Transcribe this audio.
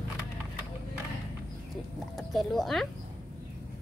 ដាក់ទឹកគេលក់ណា។